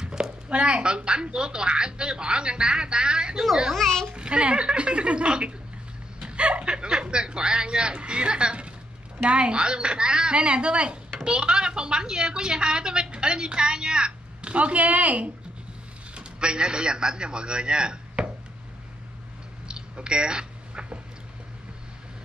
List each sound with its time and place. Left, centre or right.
0.0 s a sound: right
0.5 s a woman's voice: right
3.7 s a child's voice: centre
4.1 s a woman's voice: right
6.1 s chuckle: right
6.7 s a woman's voice: right
16.2 s speech: right
19.7 s a sound: right